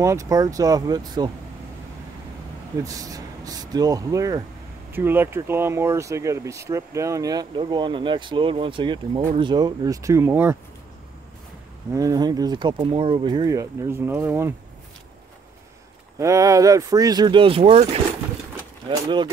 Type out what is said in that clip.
Wants parts off of it, so it's still there. Two electric lawnmowers, they got to be stripped down yet. They'll go on the next load once they get their motors out. There's two more. And I think there's a couple more over here yet. There's another one. That freezer does work. That little